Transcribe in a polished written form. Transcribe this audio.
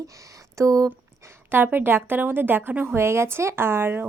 তো তারপরে ডাক্তার আমাদের দেখানো হয়ে গেছে আর।